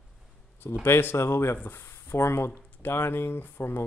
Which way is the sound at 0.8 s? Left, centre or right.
Left.